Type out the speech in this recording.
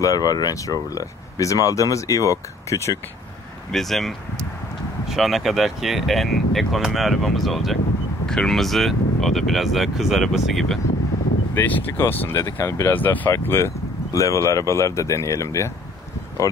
Var, Range Rover'lar. Bizim aldığımız Evoque küçük. Bizim şu ana kadarki en ekonomi arabamız olacak. Kırmızı, o da biraz daha kız arabası gibi. Değişiklik olsun dedik. Hani biraz daha farklı level arabalar da deneyelim diye.